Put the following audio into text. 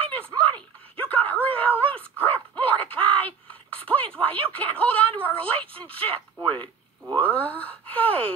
Is money. You got a real loose grip, Mordecai. Explains why you can't hold on to a relationship. Wait, what? Hey.